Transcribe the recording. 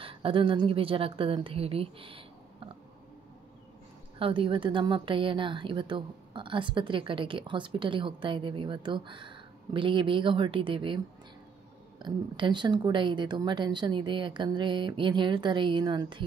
ಅದು ನನಗೆ ಬೇಜಾರಾಗ್ತದೆ ಅಂತ ಹೇಳಿ. ಹೌದು, ಇವತ್ತು ನಮ್ಮ ಪ್ರಯಾಣ ಇವತ್ತು ಆಸ್ಪತ್ರೆ ಕಡೆಗೆ, ಹಾಸ್ಪಿಟಲಿಗೆ ಹೋಗ್ತಾ ಇದ್ದೇವೆ. ಇವತ್ತು ಬೆಳಿಗ್ಗೆ ಬೇಗ ಹೊರಟಿದ್ದೇವೆ. ಟೆನ್ಷನ್ ಕೂಡ ಇದೆ, ತುಂಬ ಟೆನ್ಷನ್ ಇದೆ. ಯಾಕಂದರೆ ಏನು ಹೇಳ್ತಾರೆ ಏನು ಅಂತ ಹೇಳಿ.